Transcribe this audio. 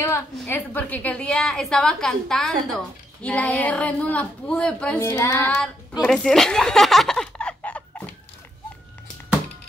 Es porque aquel día estaba cantando y la R no la pude presionar. Presionar.